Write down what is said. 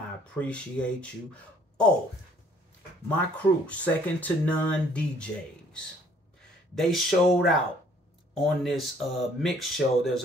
I appreciate you. Oh, my crew, Second to None DJz. They showed out on this mix show. There's